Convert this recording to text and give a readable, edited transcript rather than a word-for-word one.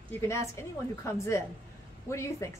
You can ask anyone who comes in, what do you think?